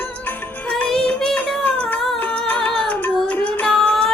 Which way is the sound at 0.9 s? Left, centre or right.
Centre.